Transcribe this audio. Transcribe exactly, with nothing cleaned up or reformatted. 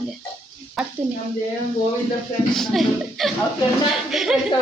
ಹಾಕ್ತೀನಿ. ನಮ್ದು ಗೋವಿಂದ ಫ್ರೆಂಡ್ಸ್.